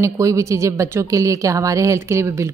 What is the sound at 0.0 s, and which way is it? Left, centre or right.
A woman's voice, right.